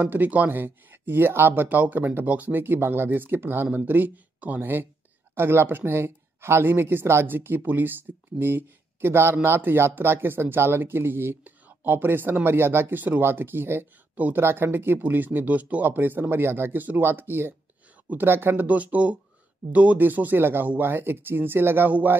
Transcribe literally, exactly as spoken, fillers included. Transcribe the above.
मंत्री कौन है? ये आप बताओ कमेंट बॉक्स में कि बांग्लादेश के प्रधानमंत्री कौन है। अगला प्रश्न है, हाल ही में किस राज्य की पुलिस ने केदारनाथ यात्रा के संचालन के लिए ऑपरेशन मर्यादा की शुरुआत की है? तो उत्तराखंड की पुलिस ने दोस्तों ऑपरेशन मर्यादा की शुरुआत की है। उत्तराखंड दोस्तों दो देशों से लगा हुआ है, एक चीन से लगा हुआ है।